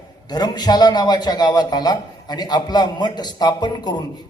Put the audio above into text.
धर्मशाला नावाच्या गावात आला आणि आपला मठ स्थापन करून.